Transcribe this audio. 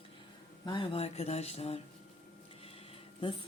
Merhaba arkadaşlar. Nasılsınız?